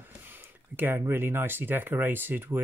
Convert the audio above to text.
Again, really nicely decorated